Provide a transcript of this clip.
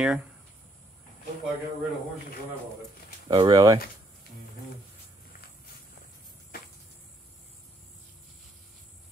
Here? Hope I got rid of horses when I bought it. Oh, really? Mm-hmm.